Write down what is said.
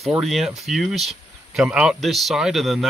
40 amp fuse come out this side, and then